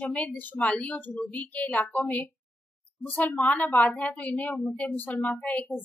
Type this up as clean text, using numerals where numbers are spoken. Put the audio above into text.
शुमाली और जनूबी के इलाकों में मुसलमान आबाद हैं तो इन्हें उम्मत मुसलमान का एक।